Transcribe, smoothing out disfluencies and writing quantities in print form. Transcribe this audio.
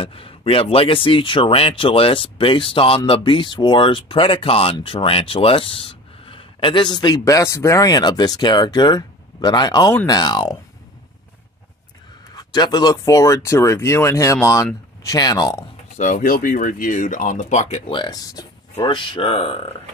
We have Legacy Tarantulas based on the Beast Wars Predacon Tarantulas. And this is the best variant of this character that I own now. Definitely look forward to reviewing him on channel. So he'll be reviewed on the bucket list for sure.